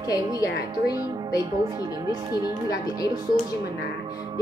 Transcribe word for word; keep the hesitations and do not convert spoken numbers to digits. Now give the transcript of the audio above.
Okay, we got three. They both hitting. This hitting. We got the Eight of Swords, Gemini.